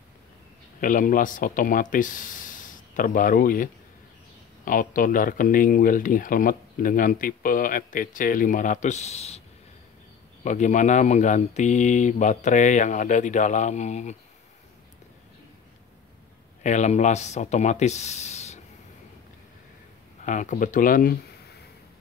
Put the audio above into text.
Helm las otomatis terbaru ya, auto darkening welding helmet dengan tipe ETC 500. Bagaimana mengganti baterai yang ada di dalam helm las otomatis. Nah, kebetulan.